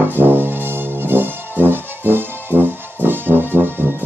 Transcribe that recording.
(no speech)